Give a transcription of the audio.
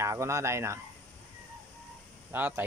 Của nó đây nè. Đó, tại.